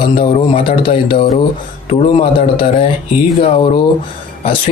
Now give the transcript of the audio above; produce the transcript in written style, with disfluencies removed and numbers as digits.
ಬಂದವರು, ಮಾತಾಡ್ತಾ ಇದ್ದವರು ತುಳು ಮಾತಾಡ್ತಾರೆ. ಈಗ ಅವರು.